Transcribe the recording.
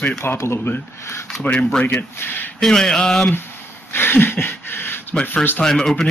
Made it pop a little bit, so I didn't break it. Anyway, it's my first time opening.